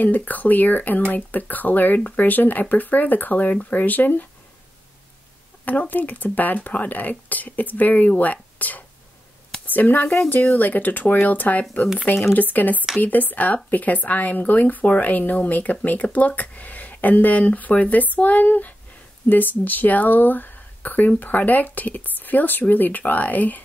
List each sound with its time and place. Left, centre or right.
0.0 s speech: left
5.7 s speech: left
12.1 s speech: left
12.4 s speech: left